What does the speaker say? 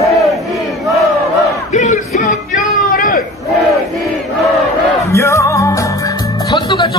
윤석열을! 선두가.